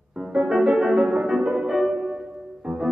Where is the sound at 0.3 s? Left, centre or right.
Centre.